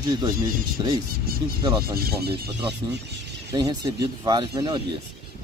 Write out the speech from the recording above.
De 2023, o 5º Pelotão de Bombeiros de Patrocínio tem recebido várias melhorias.